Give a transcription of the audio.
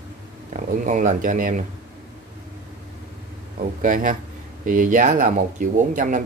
Cảm ứng ngon lành cho anh em nè. Ok ha. Thì giá là 1.450.000.